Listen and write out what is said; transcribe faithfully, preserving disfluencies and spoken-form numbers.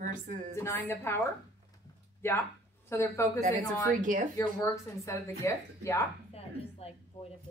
Versus denying the power. Yeah. So they're focusing on that it's a free gift. Your works instead of the gift. Yeah. Is that just like void of